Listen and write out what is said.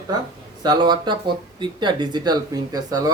সালোয়ারটা প্রত্যেকটা ডিজিটাল প্রিন্টের সালোয়ার।